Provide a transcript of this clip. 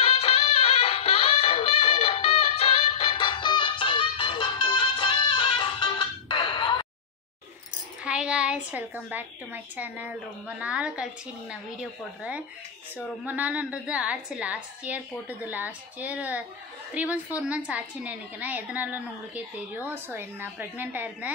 Hi guys, welcome back to my channel. ரொம்ப நாள் கழிச்சு இன்றைக்கி நான் வீடியோ போடுறேன். ஸோ ரொம்ப நாள்ன்றது ஆச்சு, லாஸ்ட் இயர் போட்டது. Last year 3 months 4 months ஆச்சுன்னு நினைக்கிறேன். எதனாலன்னு உங்களுக்கே தெரியும். ஸோ நான் ப்ரெக்னெண்ட்டாக இருந்தேன்.